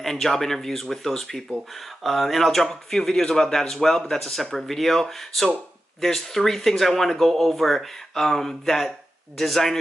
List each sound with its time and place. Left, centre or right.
0.0 s speech: centre